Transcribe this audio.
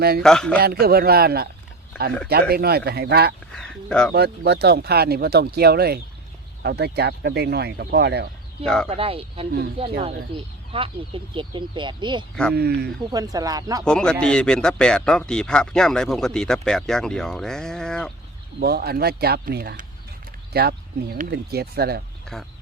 แม่น ครับ แม่นคือเพิ่นว่านั่นล่ะ อันจับเด็กน้อยไปให้พระ ครับ บ่ต้องพระนี่บ่ต้องเกี่ยวเลย เอาแต่จับกับเด็กน้อยก็พอแล้ว เกี่ยวก็ได้ คันเป็นเซียนน้อยก็สิ พระนี่เป็น 7 เป็น 8 ดิ ครับ ผู้เพิ่นสลาดเนาะ ผมก็ตีเป็นแต่ 8 เนาะ ตีพระยามใดผมก็ตีแต่ 8 อย่างเดียวแล้ว บ่ อันว่าจับนี่ล่ะ จับนี่มันเป็น 7 ซะแล้ว ครับ